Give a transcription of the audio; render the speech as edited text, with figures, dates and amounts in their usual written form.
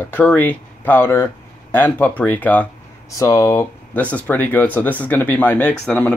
Curry powder and paprika. So this is pretty good. So this is going to be my mix. Then I'm going to